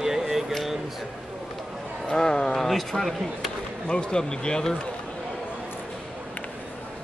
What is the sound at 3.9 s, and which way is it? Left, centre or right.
Speech, left.